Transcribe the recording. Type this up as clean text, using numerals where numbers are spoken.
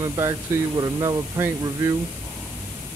Back to you with another paint review.